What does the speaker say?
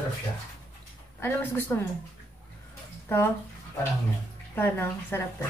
Sarap siya. Ano mas gusto mo? To? Parang yan. Paano? Sarap to.